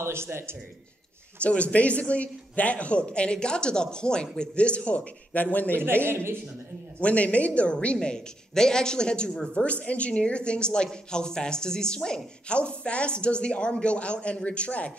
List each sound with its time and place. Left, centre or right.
0.0 s a man's voice: right
1.4 s speech: left
6.0 s a man's voice: right
7.0 s speech: left